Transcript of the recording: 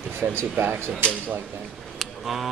Defensive backs and things like that?